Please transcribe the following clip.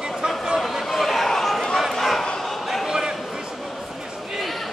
Get tucked over. Let go of that. You ain't got it yet. Let go of that position over submission.